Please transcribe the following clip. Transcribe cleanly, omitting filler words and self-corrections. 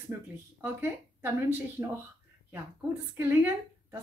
Möglich. Okay, dann wünsche ich noch ja, gutes Gelingen.